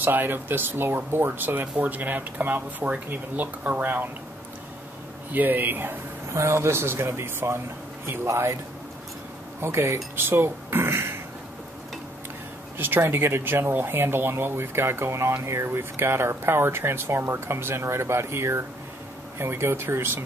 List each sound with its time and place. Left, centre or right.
0.0 s speech: right
5.3 s speech: right
6.3 s speech: right
9.6 s speech: right
12.7 s speech: right